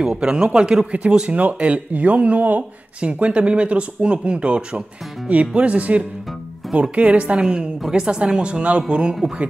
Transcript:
Pero no cualquier objetivo, sino el Yongnuo 50 mm 1.8. Y puedes decir, ¿por qué estás tan emocionado por un objetivo?